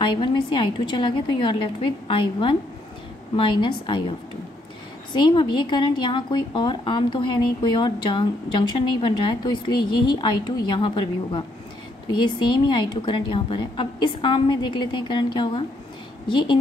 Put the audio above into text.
I1 में से I2 चला गया, तो you are left with I1 minus I of 2। Same अब ये करंट यहाँ कोई और आर्म तो है नहीं, कोई और जंक्शन नहीं बन रहा है, तो इसलिए यही I2 यहाँ पर भी होगा, तो ये same he I2 current यहाँ पर है। अब इस आर्म में देख लेते हैं करंट क्या होगा। ये।